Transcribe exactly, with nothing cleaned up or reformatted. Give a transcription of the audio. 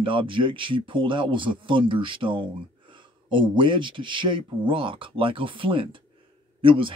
Object she pulled out was a thunderstone, a wedged-shaped rock like a flint. It was